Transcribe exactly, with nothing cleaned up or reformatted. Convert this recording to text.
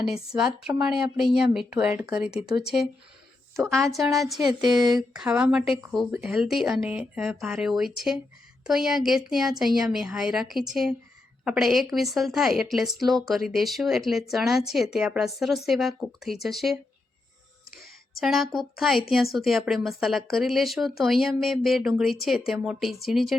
અને સ્વાદ પ્રમાણે આપણે અહીંયા મીઠું એડ કરી દીધું છે. તો આ ચણા છે તે ખાવા માટે ખૂબ હેલ્ધી અને ભારે હોય છે. તો અહીંયા ગેસની આંચ અહીંયા મેં હાઈ રાખી છે. આપણે એક વિસલ થાય એટલે સ્લો કરી દઈશું, એટલે ચણા છે તે આપણા સરસ એવા કૂક થઈ જશે. ચણા કૂક થાય ત્યાં સુધી આપણે મસાલા કરી લેશું. તો અહીંયા મેં બે ડુંગળી છે તે મોટી ઝીણી ઝીણી.